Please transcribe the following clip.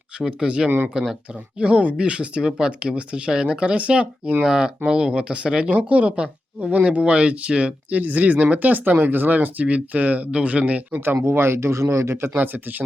швидкоз'ємним конектором. Його в більшості випадків вистачає на карася і на малого та середнього коропа. Вони бувають з різними тестами, в залежності від довжини. Ну, там бувають довжиною до 15 чи